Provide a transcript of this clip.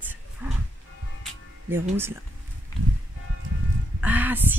Oh, les roses là. Ah si.